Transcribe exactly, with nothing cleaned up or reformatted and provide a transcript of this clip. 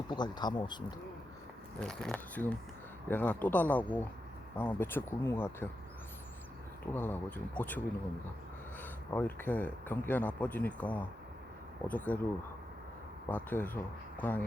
두부까지 다 먹었습니다. 네, 그래서 지금 얘가 또 달라고 아마 며칠 굶은 것 같아요. 또 달라고 지금 보채고 있는 겁니다. 아, 이렇게 경기가 나빠지니까 어저께도 마트에서 고양이.